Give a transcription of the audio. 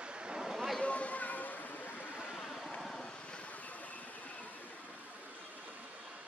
Ayo.